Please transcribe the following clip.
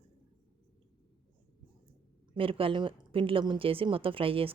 మిరపకాయలు పిండిలో ముంచేసి మొత్తం ఫ్రై.